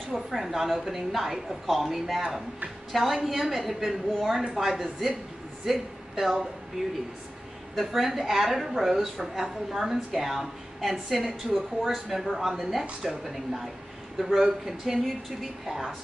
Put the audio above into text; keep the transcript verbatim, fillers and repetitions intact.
To a friend on opening night of Call Me Madam, telling him it had been worn by the Zig- Ziegfeld Beauties. The friend added a rose from Ethel Merman's gown and sent it to a chorus member on the next opening night. The robe continued to be passed.